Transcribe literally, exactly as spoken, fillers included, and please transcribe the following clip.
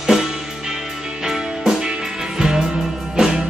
Telephone.